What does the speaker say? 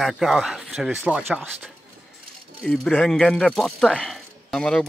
Nějaká převislá část. Überhängende Platte. Námadou.